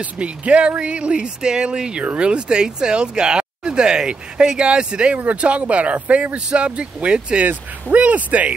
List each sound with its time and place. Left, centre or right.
0.0 s speech: right